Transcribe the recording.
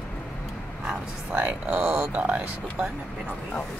I was just like, oh gosh. Ooh, I've never been over here.